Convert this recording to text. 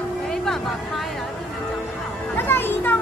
没办法拍啊，跟你讲没办法拍。那在移动。